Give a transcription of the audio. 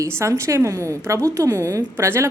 సంక్షేమము. ప్రభుత్వము ప్రజల.